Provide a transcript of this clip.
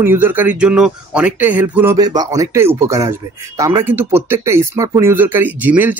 ইউজারকারীর জন্য অনেকটাই হেল্পফুল হবে বা অনেকটাই উপকার আসবে। তা আমরা কিন্তু প্রত্যেকটা স্মার্টফোন ইউজারকারী জিমেল।